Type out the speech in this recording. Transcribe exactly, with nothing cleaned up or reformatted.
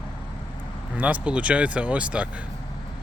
У нас виходить ось так.